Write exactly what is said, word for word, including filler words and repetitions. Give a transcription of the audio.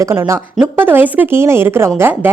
எடுக்கணும்னா முப்பது வயசுக்கு கீழே இருக்கிறவங்க.